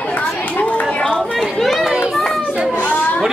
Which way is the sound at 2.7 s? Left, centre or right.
Left.